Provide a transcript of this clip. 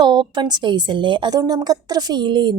Open space അല്ലേ, അതുകൊണ്ട് നമുക്ക് അത്ര ഫീൽ ചെയ്യുന്നില്ല.